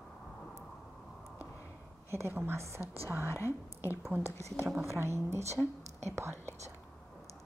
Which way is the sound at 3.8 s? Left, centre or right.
Right.